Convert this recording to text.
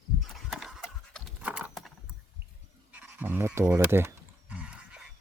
Bang la to la te.